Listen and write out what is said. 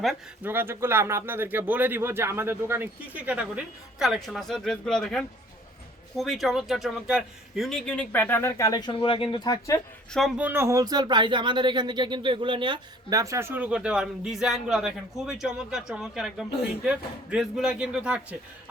যোগাযোগ করলে আমরা আপনাদেরকে বলে দিব যে আমাদের দোকানে কি কি ক্যাটাগরির কালেকশন আছে। ড্রেসগুলো দেখেন, খুবই চমৎকার চমৎকার ইউনিক ইউনিক প্যাটার্নের কালেকশনগুলো কিন্তু থাকছে সম্পূর্ণ হোলসেল প্রাইসে। আমাদের এখান থেকে কিন্তু এগুলো নিয়ে ব্যবসা শুরু করতে পারবেন। ডিজাইনগুলো দেখেন, খুবই চমৎকার চমৎকার একদম প্রিন্টের ড্রেসগুলো কিন্তু থাকছে।